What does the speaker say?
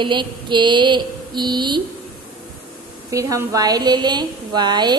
लें KE, फिर हम Y ले लें Y।